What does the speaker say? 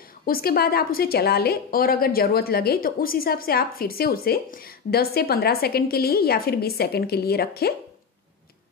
उसके बाद आप उसे चला ले और अगर ज़रूरत लगे तो उस हिसाब से आप फिर से उसे 10 से 15 सेकंड के लिए या फिर 20 सेकंड के लिए रखें।